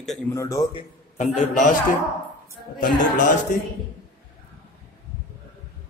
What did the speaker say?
इम्यूनोडोक, thunder blast.